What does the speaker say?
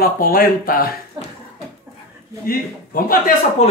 Polenta. E vamos bater essa polenta.